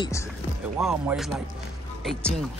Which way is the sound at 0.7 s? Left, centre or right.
Centre.